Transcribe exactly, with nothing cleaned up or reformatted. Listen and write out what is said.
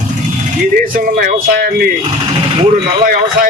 ఈ దేశంలో ఉన్న వ్యవసాయాన్ని మూడు నల్ల వ్యవసాయ.